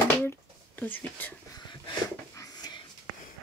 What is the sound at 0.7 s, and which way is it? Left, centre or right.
Speech, left.